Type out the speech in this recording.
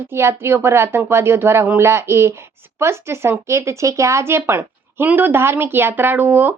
યાત્રીઓ પર આતંકવાદીઓ દ્વારા હુમલા એ સ્પષ્ટ સંકેત છે કે આજે પણ હિન્દુ ધાર્મિક યાત્રાળુઓ.